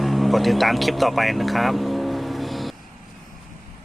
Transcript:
กดติดตามคลิปต่อไปนะครับ